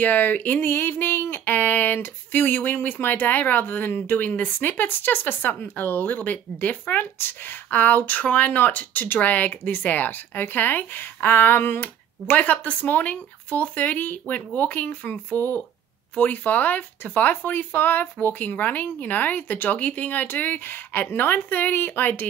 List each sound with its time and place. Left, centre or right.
0.0 s speech: left